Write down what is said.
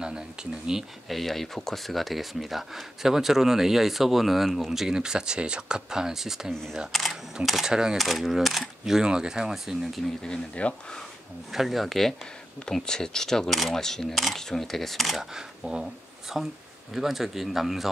하는 기능이 AI 포커스가 되겠습니다. 세 번째로는 AI 서보는 움직이는 피사체에 적합한 시스템입니다. 동체 촬영에서 유용하게 사용할 수 있는 기능이 되겠는데요. 편리하게 동체 추적을 이용할 수 있는 기종이 되겠습니다. 일반적인 남성